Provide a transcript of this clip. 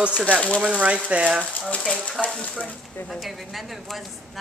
To that woman right there. Okay, cut and print. Okay, remember it was.